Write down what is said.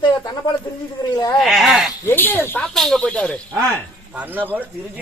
தன்னை போல தெரிஞ்சுட்டு இருக்கிறீங்களே, எங்க என் தாத்தா எங்க போயிட்டாரு? தன்னை போல தெரிஞ்சு.